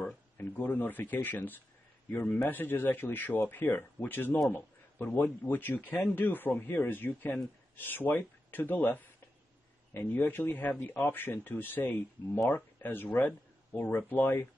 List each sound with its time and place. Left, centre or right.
0.4 s speech: left